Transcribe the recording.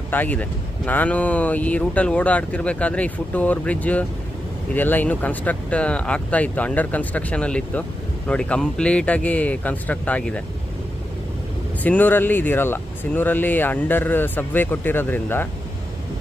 ಆಗಿದೆ. ನಾನು ಈ ರೂಟಲ್ಲಿ ಓಡಾಡ್ತಿರ್ಬೇಕಾದ್ರೆ ಈ foot over bridge ಇದೆಲ್ಲ ಇನ್ನೂ ಕನ್ಸ್ಟ್ರಕ್ಟ್ ಆಗ್ತಾ ಇತ್ತು, ಅಂಡರ್ ಕನ್ಸ್ಟ್ರಕ್ಷನಲ್ಲಿತ್ತು. ನೋಡಿ, ಕಂಪ್ಲೀಟಾಗಿ ಕನ್ಸ್ಟ್ರಕ್ಟ್ ಆಗಿದೆ. ಸಿನ್ನೂರಲ್ಲಿ ಇದಿರಲ್ಲ, ಸಿನ್ನೂರಲ್ಲಿ ಅಂಡರ್ ಸಬ್ವೆ ಕೊಟ್ಟಿರೋದ್ರಿಂದ.